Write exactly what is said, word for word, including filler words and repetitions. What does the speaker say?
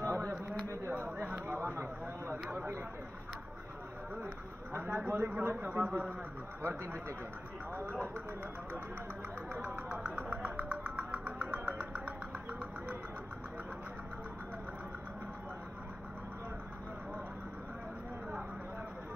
পর তিনটে থেকে।